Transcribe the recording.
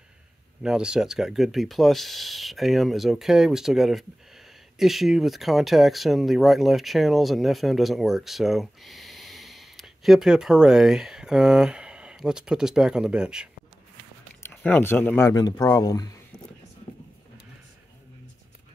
Now the set's got good P plus, AM is okay. We still got an issue with contacts in the right and left channels, and FM doesn't work. So hip hip hooray. Let's put this back on the bench. Found something that might have been the problem.